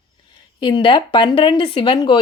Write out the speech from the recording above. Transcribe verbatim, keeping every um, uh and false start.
இந்த பன்னிரண்டு சிவன் கோயில்.